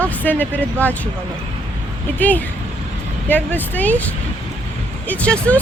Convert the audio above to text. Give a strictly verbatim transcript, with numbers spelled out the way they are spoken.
Все непередбачувано. І ти якби стоїш і часу.